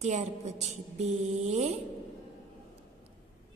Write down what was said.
ત્યાર પછી 2.